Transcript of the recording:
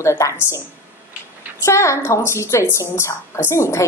的担心。虽然同期最轻巧，可是你可以。